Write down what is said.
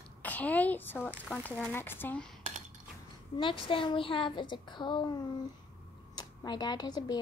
Okay, so let's go on to the next thing. Next thing we have is a comb. My dad has a beard.